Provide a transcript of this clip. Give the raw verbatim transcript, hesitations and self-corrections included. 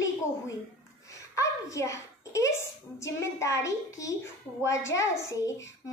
को हुई। अब यह इस जिम्मेदारी की वजह से।